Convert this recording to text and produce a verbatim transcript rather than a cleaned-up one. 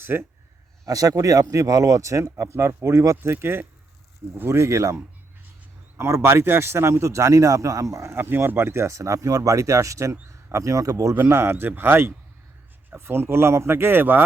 আশা করি আপনি ভালো আছেন। আপনার পরিবার থেকে ঘুরে গেলাম। আমার বাড়িতে আসছেন, আমি তো জানি না আপনি আপনি আমার বাড়িতে আসছেন। আপনি আমার বাড়িতে আসছেন, আপনি আমাকে বলবেন না যে ভাই ফোন করলাম আপনাকে বা।